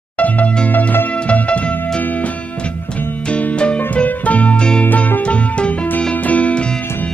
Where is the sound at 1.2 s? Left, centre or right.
Left.